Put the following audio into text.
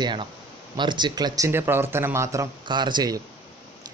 ചെയ്യണം. മറിച്ച് ക്ലച്ചിന്റെ പ്രവർത്തനം മാത്രം കാർ ചെയ്യും.